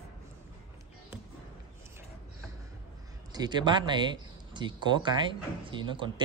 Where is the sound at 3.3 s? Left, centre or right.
Centre.